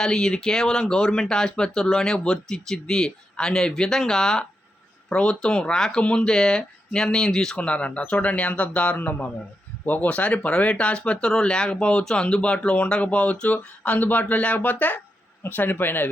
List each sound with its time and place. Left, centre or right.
0.0 s speech: centre
9.0 s a man's voice: left